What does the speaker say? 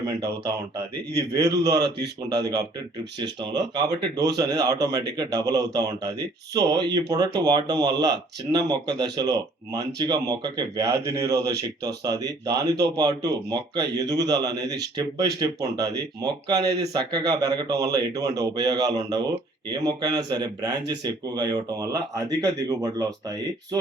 అవుతా ఉంటది. ఇది వేర్ల ద్వారా తీసుకుంటది కాబట్టి డ్రిప్ సిస్టమ్ లో, కాబట్టి డోస్ అనేది ఆటోమేటిక్ గా డబుల్ అవుతా ఉంటది. సో ఈ ప్రొడక్ట్ వాడడం వల్ల చిన్న మొక్క దశలో మంచిగా మొక్కకి వ్యాధి నిరోధక శక్తి వస్తుంది. దానితో పాటు మొక్క ఎదుగుదల అనేది step by step ఉంటది. మొక్క అనేది చక్కగా పెరగటం వల్ల ఎటువంటి ఉపయోగాలు ఉండవు. ఏ మొక్క అయినా సరే బ్రాంచెస్ ఎక్కువగా ఇవ్వటం వల్ల అధిక దిగుబడులు వస్తాయి. సో